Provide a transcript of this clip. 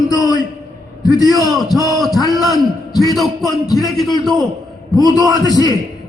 드디어 저 잘난 제도권 기레기들도 보도하듯이.